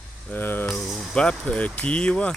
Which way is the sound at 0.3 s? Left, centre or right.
Left.